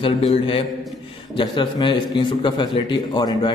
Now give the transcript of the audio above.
Build है, gestures में screenshot का फैसिलिटी और एंड्रॉयड।